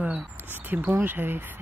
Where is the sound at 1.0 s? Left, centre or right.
Right.